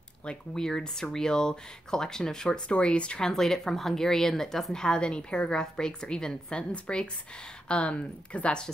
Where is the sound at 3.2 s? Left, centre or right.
Centre.